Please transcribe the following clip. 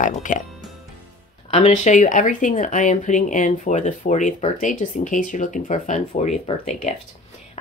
Kit. I'm going to show you everything that I am putting in for the 40th birthday, just in case you're looking for a fun 40th birthday gift.